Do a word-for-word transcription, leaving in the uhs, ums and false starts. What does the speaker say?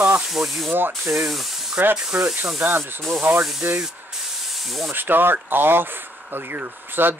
Possible you want to craft acrylic, sometimes it's a little hard to do. You want to start off of your subject.